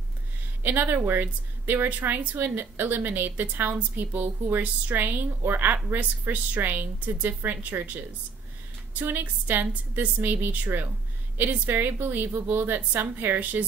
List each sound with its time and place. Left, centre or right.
0.7 s a woman's voice: right